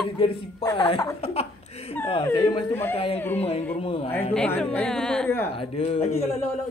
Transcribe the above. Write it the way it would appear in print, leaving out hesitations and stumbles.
Dia ada simpan. Ha, saya masa tu makan ayam kurma, ayam kurma. Ayam kurma, ayam kurma dia. Ada. Lagi kalau lauk-lauk.